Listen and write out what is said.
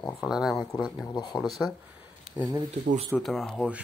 Orqalari ham аккуратный, xudo xohlasa. Endi bitta ko'rsatib o'taman. Xo'sh.